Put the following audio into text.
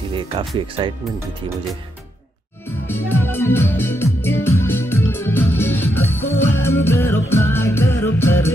लिए काफ़ी एक्साइटमेंट भी थी मुझे।